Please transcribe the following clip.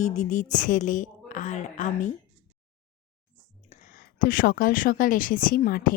দিদির ছেলে আর আমি। তো সকাল সকাল এসেছি মাঠে।